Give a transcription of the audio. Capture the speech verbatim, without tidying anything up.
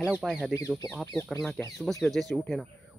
पहला उपाय है, देखिए दोस्तों आपको करना क्या है, सुबह सुबह जैसे उठे ना।